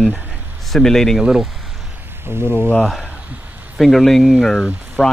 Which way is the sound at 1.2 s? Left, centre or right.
Centre.